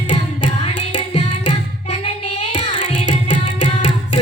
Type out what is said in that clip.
தானே நன்னானா தன்னே நானே நன்னானா.